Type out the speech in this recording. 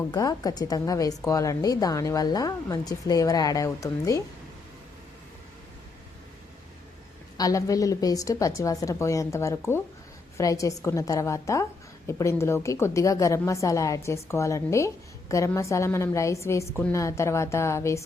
మొగ్గ ఖచ్చితంగా వేసుకోవాలండి, దానివల్ల మంచి ఫ్లేవర్ యాడ్ అవుతుంది. అల్లం వెల్లుల్లి పేస్ట్ పచ్చివాసన పోయేంత వరకు ఫ్రై చేసుకున్న తర్వాత ఇప్పుడు ఇందులోకి కొద్దిగా గరం మసాలా యాడ్ చేసుకోవాలండి. గరం మసాలా మనం రైస్ వేసుకున్న తర్వాత.